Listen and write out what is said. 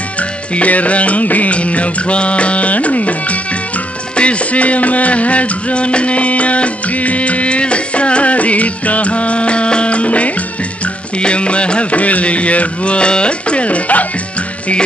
ये रंगीन पानी, इसी में है दुनिया की सारी कहानी। ये महफिल ये बोतल।